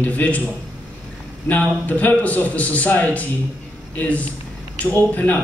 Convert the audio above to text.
Individual. Now, the purpose of the society is to open up.